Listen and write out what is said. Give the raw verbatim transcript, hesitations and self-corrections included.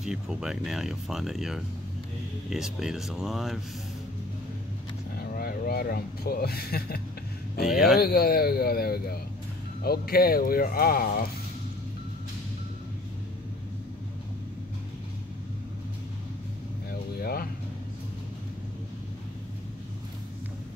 If you pull back now, you'll find that your airspeed is alive. All right, right, I'm put. Oh, there There you go. we go, there we go, there we go. Okay, we're off. There we are.